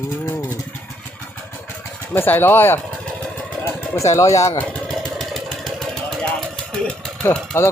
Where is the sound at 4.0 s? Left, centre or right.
Left.